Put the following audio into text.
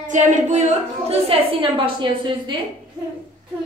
Cəmil, buyur. T səsi ilə başlayan sözdür.